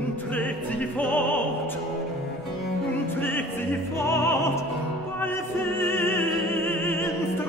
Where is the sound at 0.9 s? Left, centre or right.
Centre.